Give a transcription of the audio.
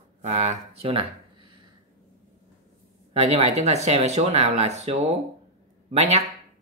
Và số này. Rồi như vậy chúng ta xem số nào là số bé nhất.